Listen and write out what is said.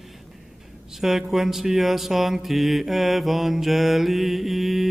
Sequentia Sancti Evangelii.